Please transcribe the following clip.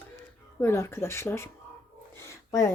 Böyle arkadaşlar. Bayağı.